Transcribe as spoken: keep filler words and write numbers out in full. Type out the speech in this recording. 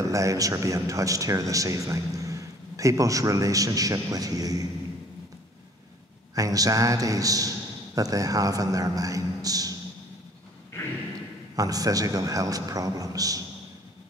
Lives are being touched here this evening. People's relationship with you. Anxieties that they have in their minds, and physical health problems.